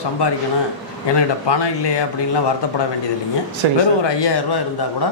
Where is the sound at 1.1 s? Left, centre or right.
Left.